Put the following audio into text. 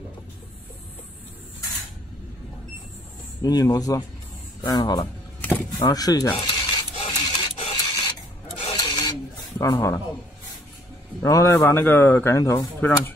拧紧螺丝，干好了，然后试一下，装好了，然后再把那个感应头推上去。